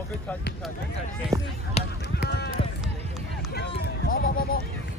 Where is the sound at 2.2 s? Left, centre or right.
Left.